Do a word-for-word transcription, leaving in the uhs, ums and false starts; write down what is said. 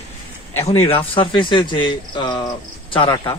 এখন এই রাফ সারফেসে যে আহ, চারাটা।